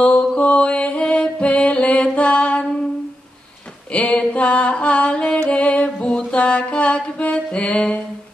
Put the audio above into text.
Epeletan, eta halere butakak bete.